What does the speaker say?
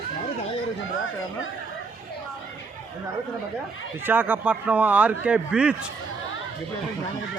Visakhapatnam RK beach.